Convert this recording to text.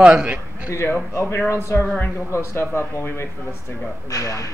DJ, open your own server and go blow stuff up while we wait for this to go on.